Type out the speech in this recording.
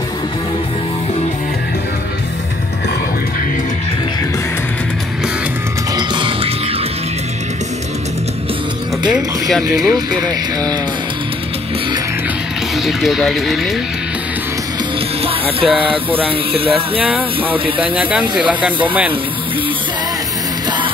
Oke, sekian dulu video kali ini. Ada kurang jelasnya mau ditanyakan silahkan komen.